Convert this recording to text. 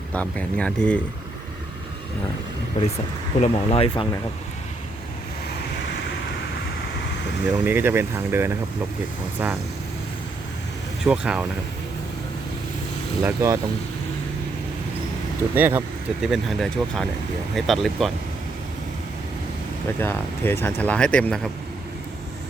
ตามแผนงานที่ บริษัทผู้รับเหมาเล่าให้ฟังนะครับ เดี๋ยวตรงนี้ก็จะเป็นทางเดินนะครับหลบเขตก่อสร้าง ชั่วคราวนะครับ แล้วก็ตรง จุดนี้ครับ จุดที่เป็นทางเดินชั่วคราวเนี่ยเดี๋ยวให้ตัดลิฟต์ก่อน ก็จะเทชานชาลาให้เต็มนะครับ